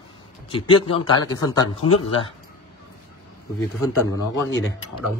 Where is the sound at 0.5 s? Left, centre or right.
Centre.